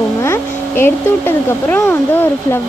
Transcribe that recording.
எடுத்து விட்டதுக்கப்புறம் வந்து ஒரு ஃப்ளவர்.